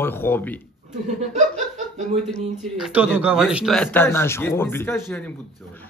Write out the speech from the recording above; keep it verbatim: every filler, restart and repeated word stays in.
Хобби. Ему это не интересно. Кто-то говорит, что это наш хобби. Если не скажешь, я не буду делать.